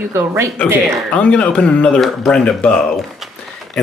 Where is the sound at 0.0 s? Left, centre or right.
Centre.